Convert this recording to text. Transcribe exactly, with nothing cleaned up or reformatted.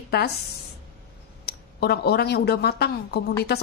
Orang-orang yang udah matang, komunitas.